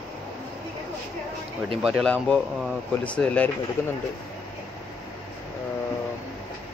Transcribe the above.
Wedding പാർട്ടികളാകുമ്പോൾ കൊലുസ് എല്ലാവരും എടുക്കുന്നുണ്ട്.